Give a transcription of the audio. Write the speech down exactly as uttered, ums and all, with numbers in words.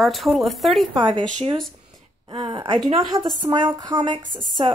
Are a total of thirty-five issues. Uh, I do not have the Smile Comics, so.